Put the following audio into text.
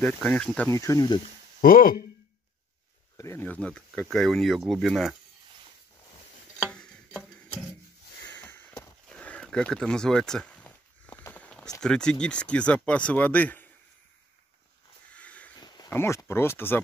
Видать, конечно, там ничего не видать. О! Хрен ее знает, какая у нее глубина. Как это называется? Стратегические запасы воды. А может, просто запасы.